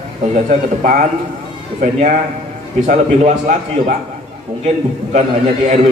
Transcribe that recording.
Tentu saja ke depan eventnya bisa lebih luas lagi ya Pak. Mungkin bukan hanya di RW.